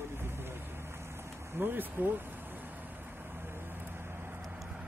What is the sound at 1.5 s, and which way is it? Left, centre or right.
Speech, right.